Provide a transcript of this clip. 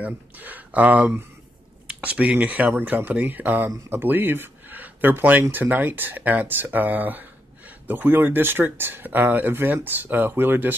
Man. Speaking of Cavern Company, I believe they're playing tonight at the Wheeler District event, Wheeler.